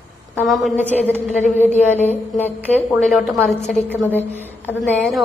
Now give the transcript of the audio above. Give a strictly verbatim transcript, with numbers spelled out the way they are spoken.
നമ്മൾ മുന്നേ ചെയ്തിട്ടുള്ളൊരു വീഡിയോയിൽ നെക്ക് ഉള്ളിലോട്ട് മറിച്ചടിക്കുന്നത്, അത് നേരെ.